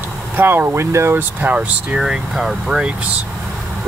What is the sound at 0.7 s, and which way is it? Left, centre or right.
Speech, right.